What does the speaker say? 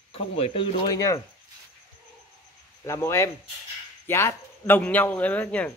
0,4 đuôi nha. Là một em giá đồng nhau em nha.